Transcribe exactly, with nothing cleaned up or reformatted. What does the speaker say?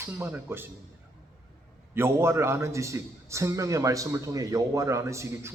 충만할 것입니다. 여호와를 아는 지식, 생명의 말씀을 통해 여호와를 아는 지식이.